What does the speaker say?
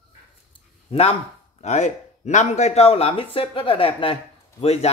5. Đấy, 5 cây trâu lá mít xếp rất là đẹp này, với giá.